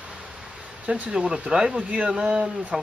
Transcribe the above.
전체적으로 드라이브 기어는